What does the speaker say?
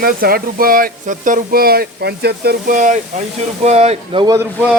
60 रुपये, 70 रुपये, 75 रुपये, 80 रुपये, 90 रुपये.